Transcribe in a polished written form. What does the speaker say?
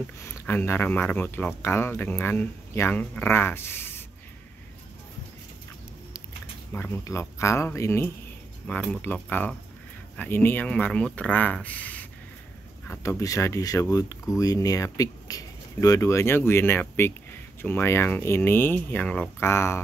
Antara marmut lokal dengan yang ras. Marmut lokal ini, marmut lokal. Nah, ini yang marmut ras atau bisa disebut Guinea pig. Dua-duanya Guinea pig, cuma yang ini yang lokal.